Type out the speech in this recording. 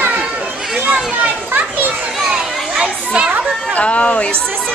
We have my puppy today. I saw the puppy. Oh, your sister.